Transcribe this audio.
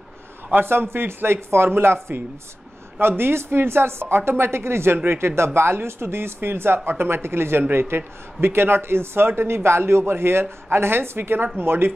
Or some fields like formula fields. Now these fields are automatically generated, the values to these fields are automatically generated. We cannot insert any value over here and hence we cannot modify.